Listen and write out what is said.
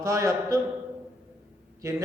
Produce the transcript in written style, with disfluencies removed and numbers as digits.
Hata yaptım.